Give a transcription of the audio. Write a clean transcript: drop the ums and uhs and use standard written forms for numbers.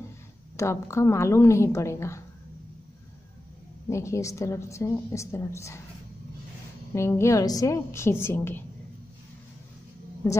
तो आपका मालूम नहीं पड़ेगा। देखिए इस तरफ से, इस तरफ से लेंगे और इसे खींचेंगे।